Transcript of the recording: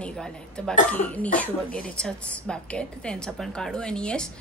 निघालाय. तर बाकी निशू वगैरेचाच बाकी आहे, तर त्यांचा पण काढू. आणि येस.